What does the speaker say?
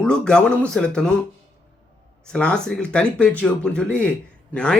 முழு கவனமும் செலுத்தணும். சில ஆசிரியர்கள் தனிப்பயிற்சி வகுப்புன்னு சொல்லி.